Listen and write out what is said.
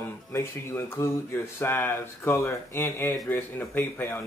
Make sure you include your size, color, and address in the PayPal.